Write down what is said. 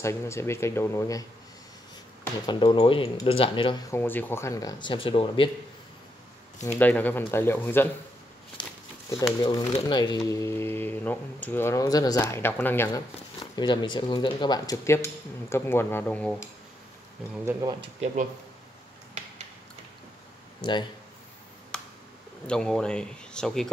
Sánh nó sẽ biết cách đấu nối ngay. Phần đấu nối thì đơn giản thế thôi, không có gì khó khăn cả, xem sơ đồ là biết. Đây là cái phần tài liệu hướng dẫn. Cái tài liệu hướng dẫn này thì nó rất là dài, đọc có năng nhằng lắm. Thì bây giờ mình sẽ hướng dẫn các bạn trực tiếp cấp nguồn vào đồng hồ. Mình hướng dẫn các bạn trực tiếp luôn. Đây, đồng hồ này sau khi